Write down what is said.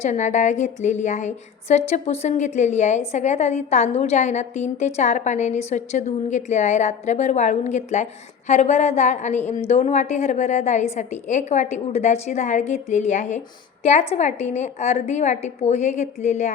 चणा डाळ घेतलेली आहे, स्वच्छ पुसून घेतलेली आहे. सगळ्यात आधी तांदूळ जे आहे ना 3 ते 4 पाण्याने स्वच्छ धुवून घेतलेला आहे, रात्रभर वाळवून घेतला आहे. हरभरा डाळ आणि 2 वाटी हरभरा डाळीसाठी 1 वाटी उडदाची डाळ घेतलेली आहे. त्याच वाटीने अर्धी वाटी पोहे घेतलेले.